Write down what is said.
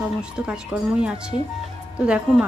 সমস্ত কাজকর্মই আছে। তো দেখো মা।